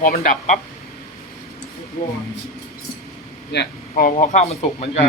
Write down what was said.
พอมันดับปั๊บ เนี่ยพอข้าวมันสุกมันก็